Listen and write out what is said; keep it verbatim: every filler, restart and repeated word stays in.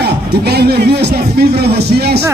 Υπάρχουν δύο σταθμοί υδροδοσίας.